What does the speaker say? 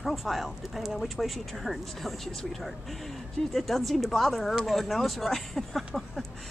Profile, depending on which way she turns, don't you, sweetheart? It doesn't seem to bother her, Lord knows, right?